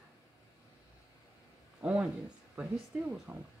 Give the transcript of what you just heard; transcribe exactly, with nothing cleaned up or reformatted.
Oranges, but he still was hungry.